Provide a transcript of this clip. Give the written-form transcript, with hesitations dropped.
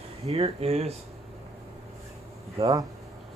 Here is the